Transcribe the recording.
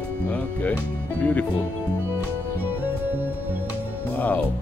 Okay, beautiful. Wow.